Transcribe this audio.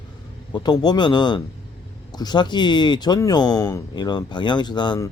보통 보면은 굴삭기 전용 이런 방향전환.